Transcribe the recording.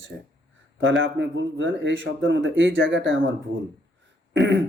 তাহলে আপনি বুঝবেন এই শব্দের মধ্যে এই জায়গাটায় আমার ভুল।